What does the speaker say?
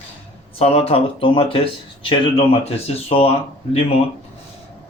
Salatalık, domates, çeri domatesi, soğan, limon.